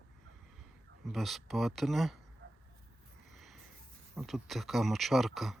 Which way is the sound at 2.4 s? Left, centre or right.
Right.